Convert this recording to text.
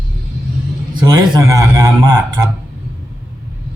สวยสง่างามมากครับ